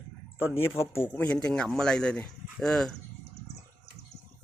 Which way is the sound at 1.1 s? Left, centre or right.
Left.